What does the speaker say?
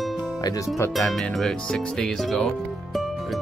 I just put them in about 6 days ago. They're